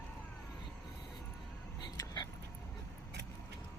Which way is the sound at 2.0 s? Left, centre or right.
Left.